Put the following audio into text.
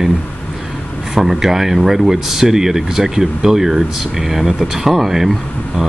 From a guy in Redwood City at Executive Billiards, and at the time,